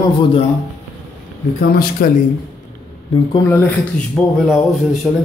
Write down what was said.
עבודה בכמה שקלים, במקום ללכת לשבור ולהרוס ולשלם.